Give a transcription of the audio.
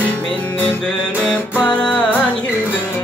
Menden dönüp baran ýigdiň.